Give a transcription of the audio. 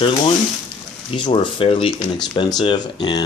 Sirloin. These were fairly inexpensive and